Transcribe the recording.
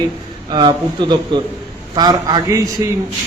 পূর্ত দপ্তর, তার আগেই সেই।